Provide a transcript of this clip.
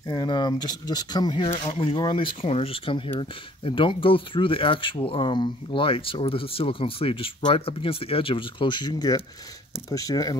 And just come here when you go around these corners, just come here and don't go through the actual lights or the silicone sleeve. Just right up against the edge of it, as close as you can get, and push it in and